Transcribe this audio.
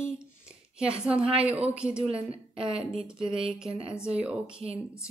Ja, dan ga je ook je doelen niet bereiken en zul je ook geen